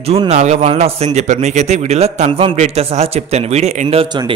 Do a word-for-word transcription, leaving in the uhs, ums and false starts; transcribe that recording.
June నాలుగో వారంలో వస్తుందని చెప్పారు. మీకైతే వీడియోలో కన్ఫర్మ్ డేట్ తో సహా చెప్తాను, వీడియో ఎండ్ అవుతుంది.